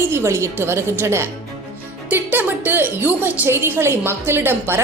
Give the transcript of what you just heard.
செய்தி வெளியிட்டு வருகின்றன. திட்டமிட்டு யூக செய்திகளை மக்களிடம்.